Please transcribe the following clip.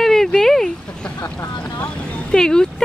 Bebé. ¿Te gusta?